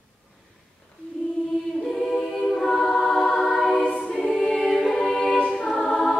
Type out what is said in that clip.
Evening rise, spirit come.